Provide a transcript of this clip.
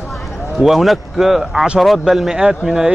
وهناك عشرات بل مئات من.